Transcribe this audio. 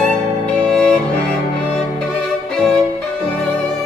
(no speech)